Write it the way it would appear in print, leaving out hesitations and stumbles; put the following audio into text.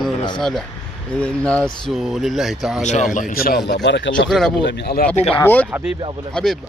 لصالح الناس ولله تعالى. ان شاء الله. يعني ان شاء الله. بارك الله. شكرا أبو محمود حبيبي أبو لمين. حبيبنا.